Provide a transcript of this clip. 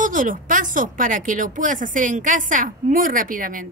Todos los pasos para que lo puedas hacer en casa muy rápidamente.